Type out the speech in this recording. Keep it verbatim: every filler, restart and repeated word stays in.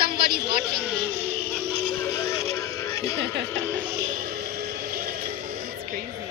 Somebody's watching me. It's crazy.